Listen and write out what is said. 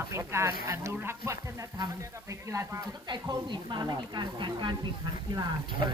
เป็นการอนุรักษ์วัฒนธรรมในกีฬาชุมชนตั้งแต่โควิดมาไม่มีการจัดการแข่งขันกีฬา